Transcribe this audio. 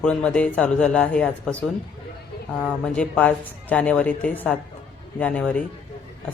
चिपळूणमध्ये चालू झालं आहे आजपासून, म्हणजे 5 जानेवारी ते 7 जानेवारी.